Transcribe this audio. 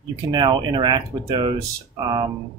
You can now interact with those.